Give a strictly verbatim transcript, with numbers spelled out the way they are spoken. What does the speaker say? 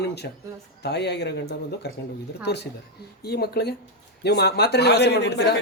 ನಿಮಿಷ, ತಾಯಿ ಆಗಿರೋ ಗಂಟ ಬಂದು ಕರ್ಕೊಂಡು ಹೋಗಿದ್ರು, ತೋರಿಸಿದ್ದಾರೆ. ಈ ಮಕ್ಕಳಿಗೆ ನೀವು ಮಾ- ಮಾತ್ರೆಯಲ್ಲಿ ವಾಸಿ ಮಾಡ್ಬಿಡ್ತೀರಾ?